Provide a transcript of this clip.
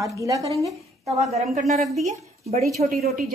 हाथ गीला करेंगे, तवा गरम करना रख दिए। बड़ी छोटी रोटी।